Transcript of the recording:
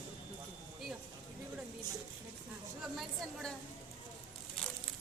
ఇగో ఇవి కూడా మెడిసిన్ కూడా.